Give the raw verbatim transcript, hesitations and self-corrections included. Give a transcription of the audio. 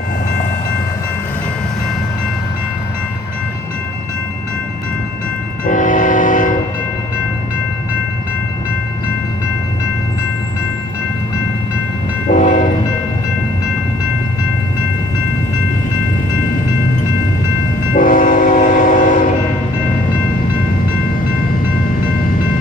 (no speech)